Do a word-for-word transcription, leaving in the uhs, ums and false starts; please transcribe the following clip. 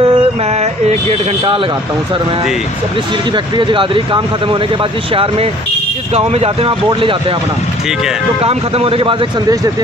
मैं एक डेढ़ घंटा लगाता हूँ सर। मैं अपनी स्टील की फैक्ट्री है जगाधरी, काम खत्म होने के बाद जिस शहर में जिस गांव में जाते हैं वहाँ बोर्ड ले जाते हैं अपना, ठीक है। तो काम खत्म होने के बाद एक संदेश देते हैं।